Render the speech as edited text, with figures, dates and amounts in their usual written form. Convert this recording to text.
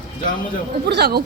যাও আম্মু, যাও। উপরে যাও।